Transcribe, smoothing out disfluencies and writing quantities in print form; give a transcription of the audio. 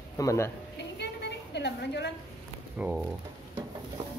Ke mana? Di higa tadi, dalam lah jualan. Oh.